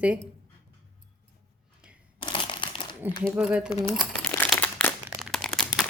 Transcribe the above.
ते हे बघा तुम्ही.